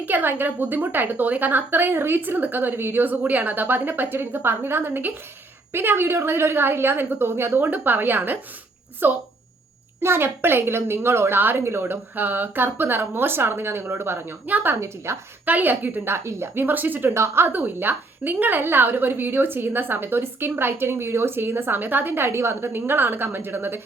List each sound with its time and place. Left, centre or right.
0.0 s a woman's voice: right
14.8 s speech: right
15.4 s a woman's voice: right
17.2 s a woman's voice: right